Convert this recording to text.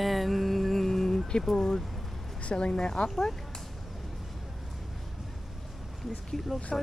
And people selling their artwork. This cute little